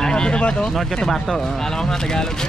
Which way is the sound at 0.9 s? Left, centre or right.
Centre.